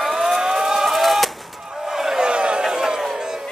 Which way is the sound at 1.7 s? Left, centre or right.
Centre.